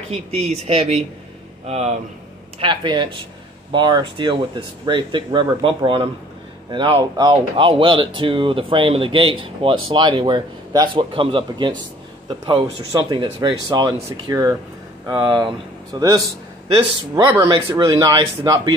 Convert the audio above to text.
Keep these heavy half-inch bar steel with this very thick rubber bumper on them, and I'll weld it to the frame of the gate while it's sliding, where that's what comes up against the post or something that's very solid and secure. So this rubber makes it really nice to not beat.